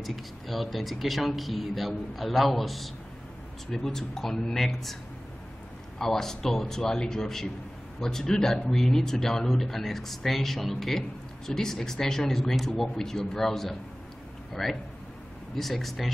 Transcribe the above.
authentication key that will allow us to be able to connect our store to AliDropship. But to do that, we need to download an extension. Okay, so this extension is going to work with your browser. All right, this extension.